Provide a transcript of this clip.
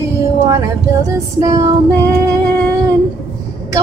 You want to build a snowman? Go.